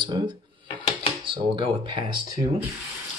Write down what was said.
Smooth. So we'll go with pass 2.